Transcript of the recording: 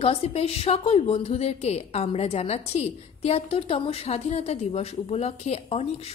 গসিপের সকল বন্ধুদেরকে আমরা জানাচ্ছি ৭৩তম স্বাধীনতা দিবস উপলক্ষে অনেক।